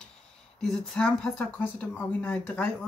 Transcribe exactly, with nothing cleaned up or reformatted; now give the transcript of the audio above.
Diese Zahnpasta kostet im Original drei Euro.